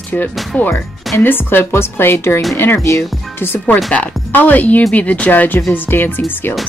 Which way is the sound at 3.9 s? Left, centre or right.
Left.